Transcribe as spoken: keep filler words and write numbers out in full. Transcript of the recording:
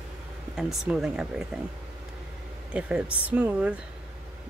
and smoothing everything. If it's smooth,